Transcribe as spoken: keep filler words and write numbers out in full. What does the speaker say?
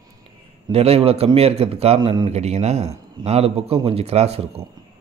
இந்த இடம் இவ்வளோ கம்மியாக இருக்கிறதுக்கு காரணம் என்னென்னு கேட்டிங்கன்னா, நாலு பக்கம் கொஞ்சம் கிராஸ் இருக்கும்.